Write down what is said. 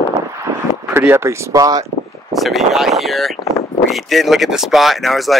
Pretty epic spot. So we got here, we did look at the spot, and I was like,